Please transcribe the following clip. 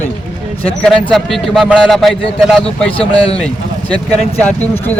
शेतकऱ्यांचा पीक विमा मिळायला पाहिजे, त्याला अजून पैसे मिळाले नाही. शेतकऱ्यांची अतिवृष्टी.